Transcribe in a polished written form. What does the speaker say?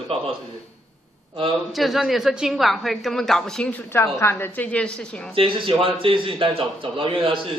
报告是不是？就是说，你说金管会根本搞不清楚状况的这件事情。这件事情的话，这件事情当然找不到，因为它是。